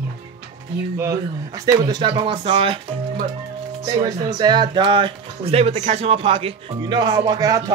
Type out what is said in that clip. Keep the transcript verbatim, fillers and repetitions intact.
You will I stay with the strap on my side. I'ma stay rich till the day I die. Stay with the cash in my pocket. You know how I walk out.